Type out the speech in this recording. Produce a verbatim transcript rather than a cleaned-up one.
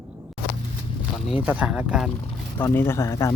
ตอนนี้สถานการณ์ตอนนี้สถานการณ์